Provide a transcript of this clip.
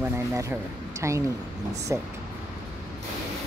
When I met her, tiny and sick.